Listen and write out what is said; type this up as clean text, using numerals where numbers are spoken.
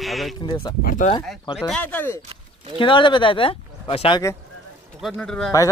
అది వచ్చింది సార్. పడుతుందా? పడుతుందా? కింద పడితే పెద్ద అయితే షాకే. 120. పైసలు.